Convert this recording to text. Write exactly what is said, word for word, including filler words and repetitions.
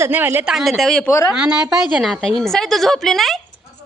नाही म्हणले ताण देते हे पोरं. आणाय पाहिजे ना आता हिनं. सई, तू झोपली नाही?